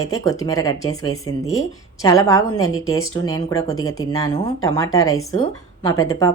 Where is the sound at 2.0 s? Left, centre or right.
Centre.